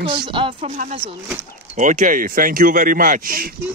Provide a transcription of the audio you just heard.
Because from Amazon. Okay, thank you very much. Thank you.